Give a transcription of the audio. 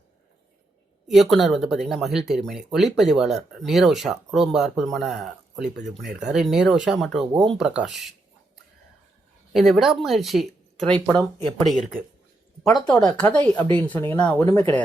இயக்குனர் வந்து பார்த்திங்கன்னா மகிழ் திருமேனி, ஒளிப்பதிவாளர் நீரவ் ஷா, ரொம்ப அற்புதமான ஒளிப்பதிவு பண்ணியிருக்காரு நீரவ் ஷா மற்றும் ஓம் பிரகாஷ். இந்த விடாமுயற்சி திரைப்படம் எப்படி இருக்குது? படத்தோட கதை அப்படின்னு சொன்னீங்கன்னா ஒன்றுமே கிடையாது.